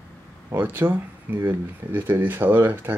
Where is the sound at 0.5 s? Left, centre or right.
Right.